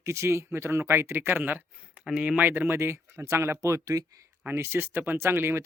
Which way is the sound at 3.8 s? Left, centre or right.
Right.